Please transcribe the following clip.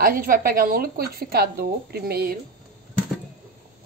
A gente vai pegar no liquidificador primeiro.